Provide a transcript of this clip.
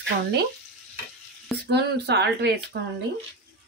Spoon salt వేసుకోండి.